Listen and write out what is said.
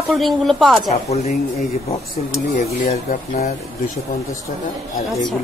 কাপল ring গুলো পাওয়া যায়। কাপল রিং এই যে বক্সের গুলি, এগুলি আসবে আপনার 250 টাকা। আর এগুলি।